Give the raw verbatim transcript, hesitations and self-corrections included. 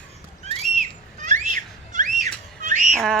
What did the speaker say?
આ.